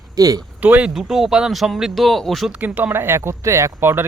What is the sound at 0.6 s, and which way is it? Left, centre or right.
Speech, centre.